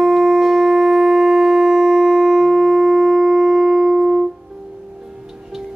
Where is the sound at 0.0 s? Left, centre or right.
Centre.